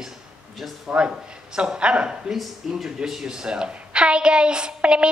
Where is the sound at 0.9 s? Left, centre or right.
Right.